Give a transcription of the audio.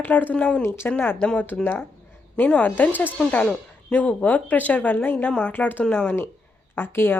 మాట్లాడుతున్నావు నీకన్నా అర్థమవుతుందా? నేను అర్థం చేసుకుంటాను నువ్వు వర్క్ ప్రెషర్ వల్ల ఇలా మాట్లాడుతున్నావని. అక్కయ్య.